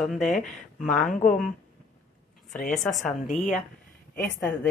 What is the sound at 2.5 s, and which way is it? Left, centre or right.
Speech, left.